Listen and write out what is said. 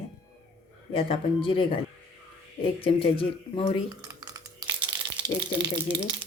यात आपण जिरे घाल, 1 चमचा मोहरी, 1 चमचा जिरे.